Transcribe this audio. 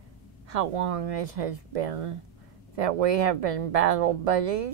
How long it has been that we have been battle buddies.